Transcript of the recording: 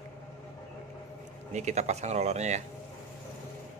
Ini kita pasang rollernya ya.